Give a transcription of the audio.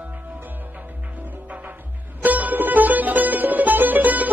(no speech)